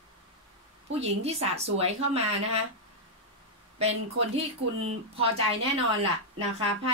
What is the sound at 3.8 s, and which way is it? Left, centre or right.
Speech, centre.